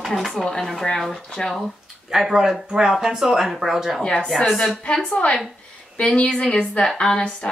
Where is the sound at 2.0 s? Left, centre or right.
Centre.